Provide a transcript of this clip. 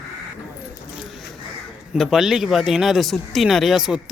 இந்த பள்ளிக்கு பார்த்தீங்கன்னா அதை சுற்றி நிறையா சொத்து.